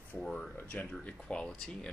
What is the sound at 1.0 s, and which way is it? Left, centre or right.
Speech, centre.